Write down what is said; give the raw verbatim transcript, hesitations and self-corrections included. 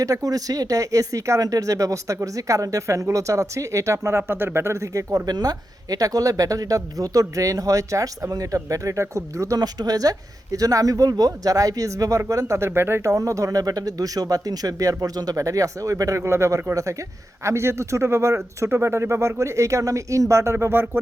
এটা করেছি, এটা এসি কারেন্টের যে ব্যবস্থা করেছি, কারেন্টের ফ্যানগুলো চালাচ্ছি। এটা আপনারা আপনাদের ব্যাটারি থেকে করবেন না। এটা করলে ব্যাটারিটা দ্রুত ড্রেন হয় চার্জ এবং এটা ব্যাটারিটা খুব দ্রুত নষ্ট হয়ে যায়। এই জন্য আমি বলবো, যারা আইপিএস ব্যবহার করেন তাদের ব্যাটারিটা অন্য ধরনের ব্যাটারি, দুশো বা তিনশো এম্পিয়ার পর্যন্ত ব্যাটারি আছে, ওই ব্যাটারিগুলো ব্যবহার করে থাকে। আমি যেহেতু ছোটো ব্যবহার ছোটো ব্যাটারি ব্যবহার করি, এই কারণে আমি ইনভার্টার ব্যবহার করে।